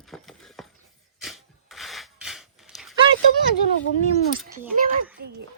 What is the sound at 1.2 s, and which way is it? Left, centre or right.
Dog, centre.